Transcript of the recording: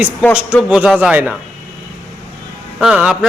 স্পষ্ট বোঝা যায় না। হ্যাঁ, আপনার।